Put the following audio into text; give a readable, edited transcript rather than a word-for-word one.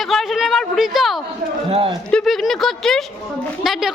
ডেকোরেশনের মাল ফ্রি তো? হ্যাঁ। তুই পিকনিক করছিস? না।